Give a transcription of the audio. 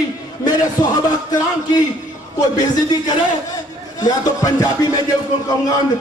मेरे सहाबा कराम की कोई बेइज्जती करे, मैं तो पंजाबी में जो कहूंगा।